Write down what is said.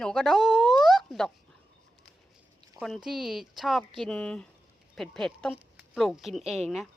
หนูก็ดกดก คนที่ชอบกินเผ็ดๆต้องปลูกกินเองนะ